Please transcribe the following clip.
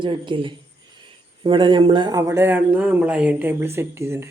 ചോദിക്കില്ലേ, ഇവിടെ നമ്മൾ അവിടെയാണ് നമ്മൾ iron table set ചെയ്തിട്ടുണ്ട്.